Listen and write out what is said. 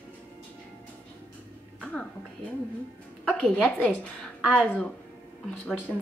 Ah, okay. Mhm. Okay, jetzt ich. Also, was wollte ich denn